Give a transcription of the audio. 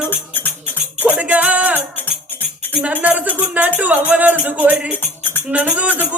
కొడుకా, నన్ను అరుసుకున్నట్టు అవ్వ నరుసుకోరి, నన్ను చూసుకు.